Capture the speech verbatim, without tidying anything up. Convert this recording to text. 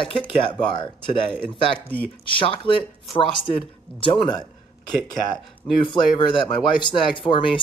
Kit Kat bar today. In fact, the chocolate frosted donut Kit Kat, new flavor that my wife snagged for me.